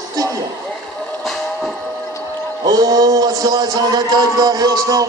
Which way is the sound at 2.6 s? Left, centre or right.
Right.